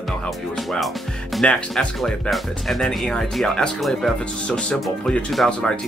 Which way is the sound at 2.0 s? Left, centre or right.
Centre.